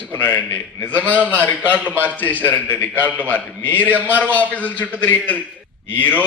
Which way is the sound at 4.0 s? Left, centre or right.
Right.